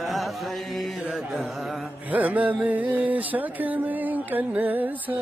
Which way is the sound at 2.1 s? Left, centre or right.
Right.